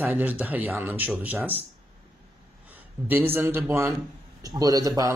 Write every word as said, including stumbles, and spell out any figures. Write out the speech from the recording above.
Detayları daha iyi anlamış olacağız. Deniz Hanım da bu an bu arada bağ.